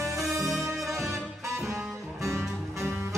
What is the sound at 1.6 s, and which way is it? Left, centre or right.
Music, right.